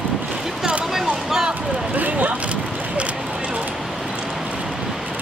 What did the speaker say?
ยิปเตอร์ต้องไม่มองกล้อง คืออะไรไม่รู้